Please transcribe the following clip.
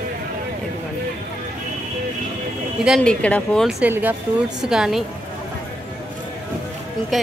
ఇదిగోండి, ఇదండి ఇక్కడ హోల్సేల్గా ఫ్రూట్స్ కానీ ఇంకా.